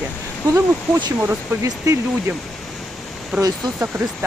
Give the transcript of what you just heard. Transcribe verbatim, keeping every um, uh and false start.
Коли ми хочемо розповісти людям про Ісуса Христа,